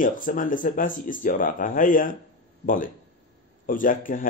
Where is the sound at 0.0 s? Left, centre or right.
Left.